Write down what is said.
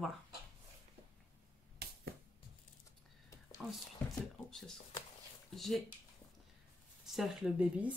Voir. Ensuite, j'ai Cercle Babies.